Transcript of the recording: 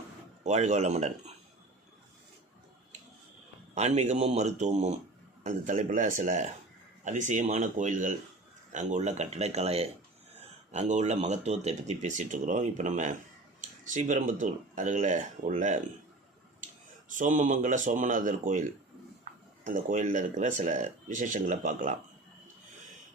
வாழ்க வளமுடன். ஆன்மீகமும் மருத்துவமும் அந்த தலைப்பில் சில அதிசயமான கோயில்கள், அங்கே உள்ள கட்டடக்கலை, அங்கே உள்ள மகத்துவத்தை பற்றி பேசிகிட்ருக்குறோம். இப்போ நம்ம ஸ்ரீபெரும்புத்தூர் அருகில் உள்ள சோமமங்கல சோமநாதர் கோயில், அந்த கோயிலில் இருக்கிற சில விசேஷங்களை பார்க்கலாம்.